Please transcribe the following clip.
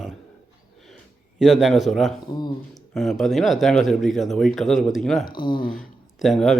இதான் தேங்காய் சோறா? பார்த்தீங்களா தேங்காய் சோறு எப்படி இருக்குது? அந்த ஒயிட் கலர் பார்த்தீங்களா? தேங்காய்.